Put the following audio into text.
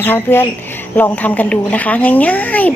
นะคะเพื่อนลองทำกันดูนะคะ ง่ายๆ